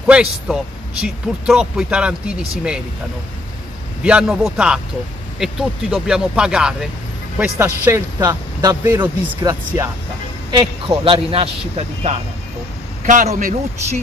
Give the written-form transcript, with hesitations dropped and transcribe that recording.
Questo purtroppo i tarantini si meritano. Vi hanno votato e tutti dobbiamo pagare questa scelta davvero disgraziata. Ecco la rinascita di Taranto. Caro Melucci,